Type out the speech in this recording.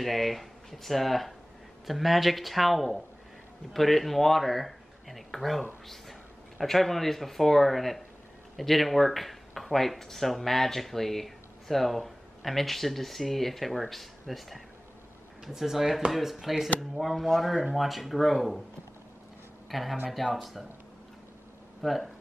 Today, it's a magic towel. You put it in water and it grows. I've tried one of these before and it didn't work quite so magically. So I'm interested to see if it works this time. It says all you have to do is place it in warm water and watch it grow. Kind of have my doubts though. But